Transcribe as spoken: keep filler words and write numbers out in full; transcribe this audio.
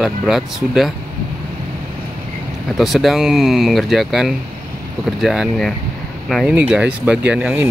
Alat berat sudah atau sedang mengerjakan pekerjaannya. Nah ini guys, bagian yang ini.